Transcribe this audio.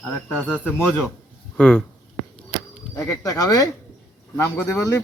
আর একটা আছে হচ্ছে মোজো। এক একটা খাবে, নাম করতে পারলি।